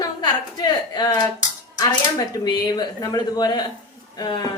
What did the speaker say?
നമുക്ക് കറക്റ്റ് അറിയാൻ പറ്റും വേവ്. നമ്മളിതുപോലെ.